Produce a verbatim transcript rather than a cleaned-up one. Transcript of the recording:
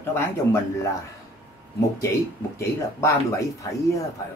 Nó bán cho mình là một chỉ, một chỉ là ba mươi bảy phẩy.